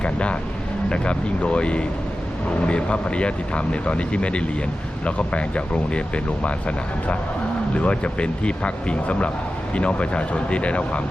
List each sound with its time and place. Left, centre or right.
0.0 s vehicle: left
0.9 s speech: left